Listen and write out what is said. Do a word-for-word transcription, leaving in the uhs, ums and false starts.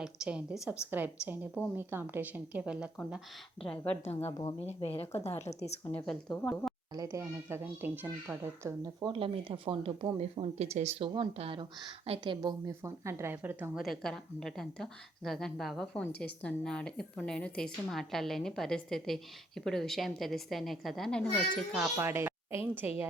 Like చేయండి, subscribe చేయండి. భూమి కాంపిటీషన్కి వెళ్లకుండా డ్రైవర్ దొంగ భూమిని వేరొక దారిలో తీసుకుని వెళ్తూ రాలేదే అని గగన్ టెన్షన్ పడుతున్న ఫోన్ల మీద ఫోన్లు భూమి ఫోన్కి చేస్తూ ఉంటారు. అయితే భూమి ఫోన్ ఆ డ్రైవర్ దొంగ దగ్గర ఉండటంతో గగన్ బావ ఫోన్ చేస్తున్నాడు. ఇప్పుడు నేను తీసి మాట్లాడలేని పరిస్థితి. ఇప్పుడు విషయం తెలిస్తేనే కదా నన్ను వచ్చి కాపాడే. ఏం చెయ్యాలి?